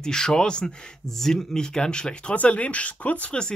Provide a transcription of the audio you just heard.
Die Chancen sind nicht ganz schlecht. Trotz alledem kurzfristig